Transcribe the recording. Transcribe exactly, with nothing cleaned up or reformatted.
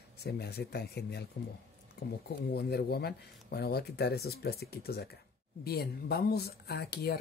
Se me hace tan genial como, como con Wonder Woman. Bueno, voy a quitar esos plastiquitos de acá. Bien, vamos aquí a